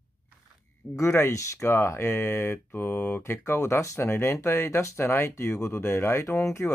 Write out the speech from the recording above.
ぐらいしか、結果を出してない、連帯出してないっていうことで、ライトオン Q は